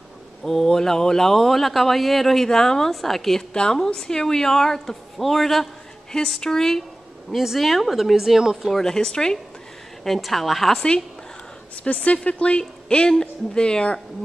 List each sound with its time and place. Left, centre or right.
0.4 s speech: centre
7.2 s speech: centre
8.7 s speech: centre
10.0 s speech: centre
11.8 s speech: left